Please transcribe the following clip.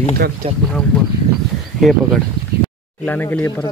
चल चल बनाऊंगा। ये पकड़। खिलाने के लिए।